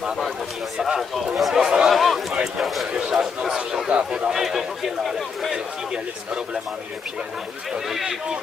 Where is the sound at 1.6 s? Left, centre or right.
Right.